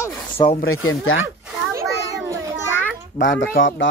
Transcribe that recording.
សូមព្រះជាម្ចាស់បានប្រកបដោយ។